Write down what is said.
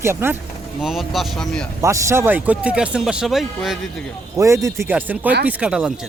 কি আপনার? মোহাম্মদ বাদশা মিয়া। বাদশা ভাই, কই থেকে আসছেন বাদশা ভাই? কোয়েদি থেকে। কোয়েদি থেকে আসছেন। কয় পিস কাঁঠাল আনছেন?